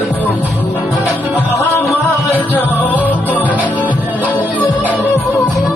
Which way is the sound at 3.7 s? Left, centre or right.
Right.